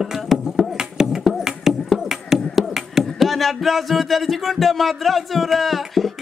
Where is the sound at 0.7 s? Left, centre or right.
Centre.